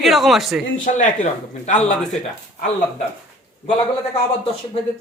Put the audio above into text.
রকম আসছে। ইনশাল্লাহ একই রকম, আল্লাহ দিছে, এটা আল্লাহর দান। গলা গলা দেখা আবার দর্শক ভাইদের।